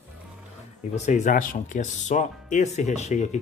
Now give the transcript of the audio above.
E vocês acham que é só esse recheio aqui?